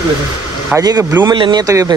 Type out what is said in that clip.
हाँ जी, अगर ब्लू में लेनी है तो ये।